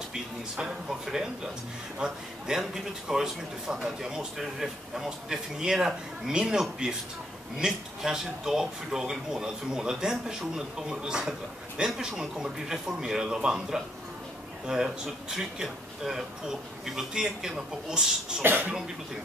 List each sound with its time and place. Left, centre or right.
0.1 s speech: centre
18.4 s speech: right